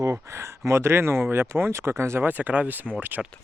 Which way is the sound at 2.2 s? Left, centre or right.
Right.